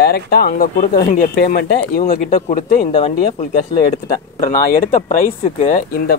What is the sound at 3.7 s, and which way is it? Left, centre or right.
Speech, centre.